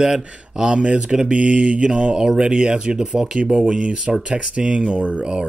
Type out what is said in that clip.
That it's going to be, you know, already as your default keyboard when you start texting or